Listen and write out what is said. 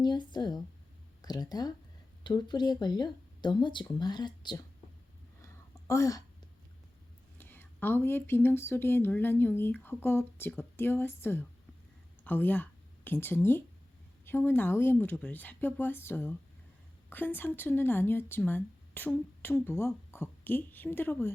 이었어요. 그러다 돌부리에 걸려 넘어지고 말았죠. 어휴! 아우의 비명소리에 놀란 형이 허겁지겁 뛰어왔어요. 아우야, 괜찮니? 형은 아우의 무릎을 살펴보았어요. 큰 상처는 아니었지만 퉁퉁 부어 걷기 힘들어 보였어요.